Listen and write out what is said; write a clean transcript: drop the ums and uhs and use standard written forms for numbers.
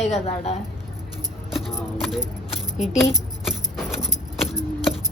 కదా ఆడ. ఉంది. ఇటీ.